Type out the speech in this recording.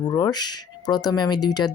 রস। প্রথমে আমি দুইটা।